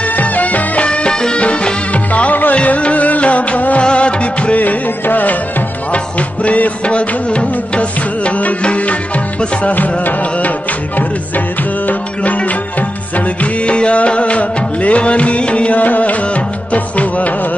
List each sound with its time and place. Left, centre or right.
0.0 s music: left
0.8 s music: left
4.6 s music: left
5.9 s music: left
11.0 s music: left
15.8 s music: left